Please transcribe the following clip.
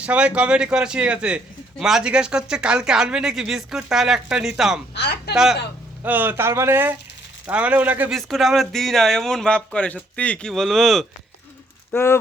সবাই কমেডি করা শিখে গেছে। মা জিজ্ঞেস করছে কালকে আনবে নাকি বিস্কুট, তাহলে একটা নিতাম। ও তার মানে ওনাকে বিস্কুট আমরা দিই না, এমন ভাব করে, সত্যি কি বলবো। তো।